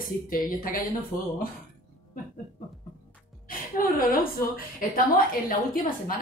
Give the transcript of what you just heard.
Existe y está cayendo fuego. Es horroroso. Estamos en la última semana.